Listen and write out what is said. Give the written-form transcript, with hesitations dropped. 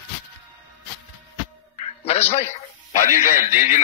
નરેશભાઈ. હાજી સાહેબ, જય.